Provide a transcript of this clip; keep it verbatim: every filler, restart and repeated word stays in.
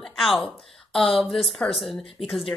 out of this person because they're